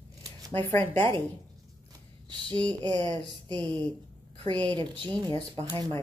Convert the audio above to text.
My friend Betty, she is the creative genius behind my